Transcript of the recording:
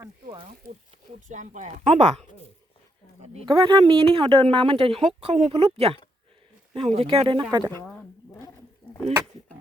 ตัวขุดซ้ำไป อ๋อบ่ ก็ว่าถ้ามีนี่เราเดินมามันจะหกเข้าหูพลุบอย่า นะของยายแก้วได้นักก็จะ